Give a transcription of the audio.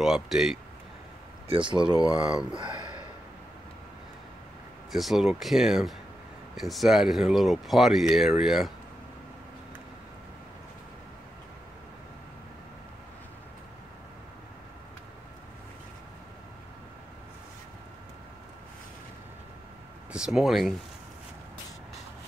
Update. This little Kim inside in her little party area. This morning.